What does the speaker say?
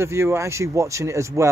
Of you are actually watching it as well.